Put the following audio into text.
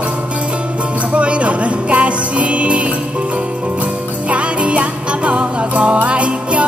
そこがいいのよね。恥ずかしいがりやもご愛嬌。